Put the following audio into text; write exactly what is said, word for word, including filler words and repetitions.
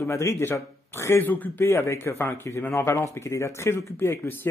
De Madrid, déjà très occupé avec, enfin qui est maintenant à Valence, mais qui était déjà très occupé avec le siège.